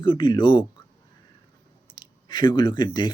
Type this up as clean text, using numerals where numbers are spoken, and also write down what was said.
কোটি লোক সেগুলোকে দেখে।